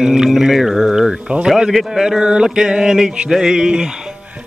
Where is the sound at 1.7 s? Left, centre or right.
Centre.